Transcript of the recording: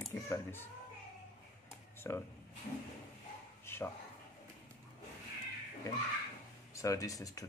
Give like this. So sharp. Okay, so this is to